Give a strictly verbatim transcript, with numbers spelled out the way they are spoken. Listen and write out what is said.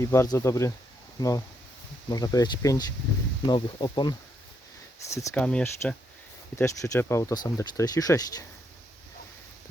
I bardzo dobry, no można powiedzieć pięć nowych opon z cyckami jeszcze. I też przyczepa Autosan D czterdzieści sześć.